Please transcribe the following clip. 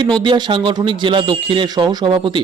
নদিয়া সাংগঠনিক জেলা দক্ষিণের সহসভাপতি।